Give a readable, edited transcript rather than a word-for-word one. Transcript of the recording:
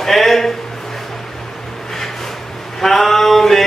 And how many?